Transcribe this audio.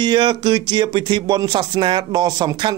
គឺជាពិធីបុណ្យសាសនាដ៏សំខាន់។